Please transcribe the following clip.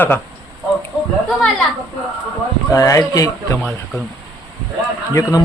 का? तुम्हाला. काय आहेत की तुम्हाला करून एक नंबर.